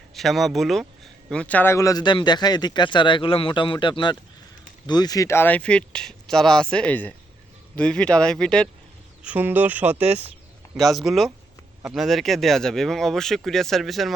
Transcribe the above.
শ্যামা blue. এবং চারাগুলো যদি আমি দেখাই, এদিককার চারাগুলো মোটামুটি আপনার 2 ফিট 2.5 ফিট চারা আছে। এই যে 2 ফিট 2.5 ফিটের সুন্দর সতেজ গাছগুলো আপনাদেরকে দেওয়া যাবে এবং অবশ্যই কুরিয়ার সার্ভিসের।